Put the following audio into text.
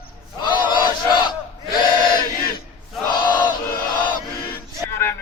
Savaşa değil, sağlığa bütçe.